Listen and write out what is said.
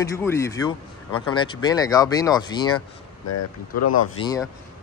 De guri, viu? É uma caminhonete bem legal, bem novinha, né? Pintura novinha.